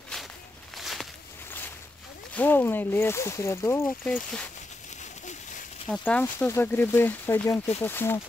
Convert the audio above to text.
Полный лес их рядовок этих. А там что за грибы? Пойдемте посмотрим.